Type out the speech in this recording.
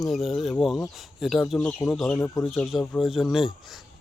এবং এটার জন্য কোনো ধরনের পরিচর্যার প্রয়োজন নেই।